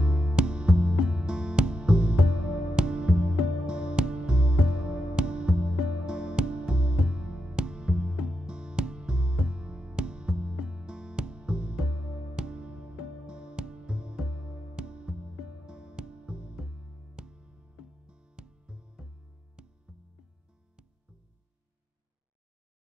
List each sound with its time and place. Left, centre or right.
0.0 s music: right